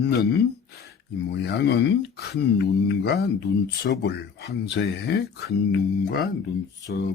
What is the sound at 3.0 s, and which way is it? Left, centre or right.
Speech, left.